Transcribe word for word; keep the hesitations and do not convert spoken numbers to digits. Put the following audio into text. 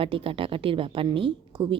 বাটি কাটাকাটির ব্যাপার নেই, খুবই।